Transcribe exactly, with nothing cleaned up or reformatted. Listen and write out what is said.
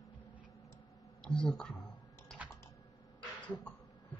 И закрою. Так. Так.